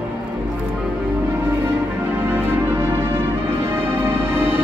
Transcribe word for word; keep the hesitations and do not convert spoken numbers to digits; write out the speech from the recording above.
(no speech)